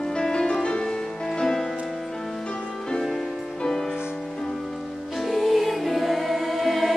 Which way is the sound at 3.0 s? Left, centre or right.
Centre.